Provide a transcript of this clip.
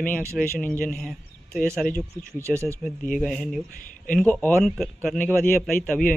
Gaming acceleration engine है। तो ये सारे जो कुछ फीचर्स हैं इसमें दिए गए हैं न्यू, इनको ऑन करने के बाद ये अप्लाई तभी।